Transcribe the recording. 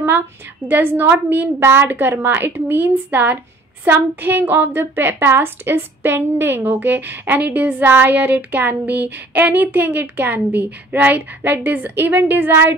Does not mean bad karma. It means that something of the past is pending, okay? Any desire, it can be anything, it can be, right? Like this, even desire.